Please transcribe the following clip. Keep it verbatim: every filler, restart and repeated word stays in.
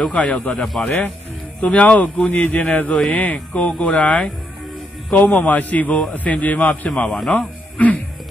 ဒုက္ခရောက်သွားတတ်ပါတယ်။သူများကိုကူညီချင်တယ်ဆိုရင်ကိုကိုယ်တိုင်ကုန်းပေါ်မှာရှိဖို့အဆင်ပြေမှဖြစ်မှာပါနော်။